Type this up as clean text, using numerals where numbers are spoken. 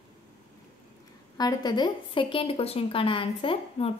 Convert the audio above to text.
அடுத்தது second கொஸ்டினுக்கான answer note.